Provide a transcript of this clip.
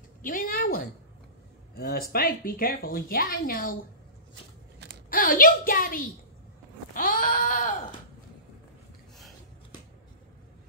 Give me another one. Spike, be careful. Yeah, I know. Oh, you got me! Ah!